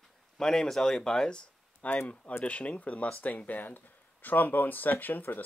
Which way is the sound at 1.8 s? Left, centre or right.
Left.